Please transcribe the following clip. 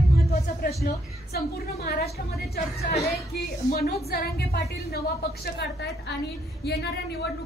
महत्वाचा प्रश्न, संपूर्ण महाराष्ट्रामध्ये चर्चा आहे की मनोज जरांगे पाटील नवा पक्ष काढतायत आणि येणाऱ्या निवडणुकीत.